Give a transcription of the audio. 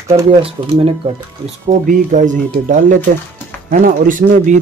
कर दिया इसको भी मैंने कट, इसको भी गाइस यहीं पे डाल लेते हैं, है ना। और इसमें भी।